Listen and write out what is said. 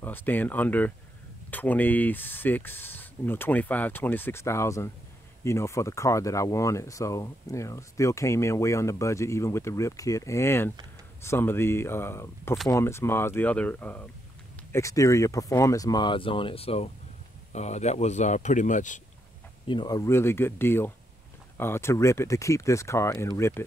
Staying under 26, you know, 25, 26,000, you know, for the car that I wanted. So, you know, still came in way on the budget, even with the rip kit and some of the performance mods, the other exterior performance mods on it. So that was pretty much, you know, a really good deal to rip it, to keep this car and rip it.